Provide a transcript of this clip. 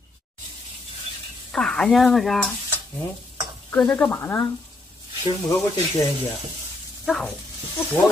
干啥呢？搁这儿？嗯。搁这干嘛呢？这蘑菇先煎一煎。那好。